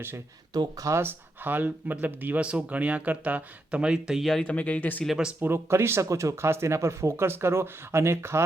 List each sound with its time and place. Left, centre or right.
0.5 s speech: right
0.9 s speech: right; by 4.3 s centre
4.4 s speech: left
5.0 s speech: centre
5.4 s speech: right
6.1 s speech: right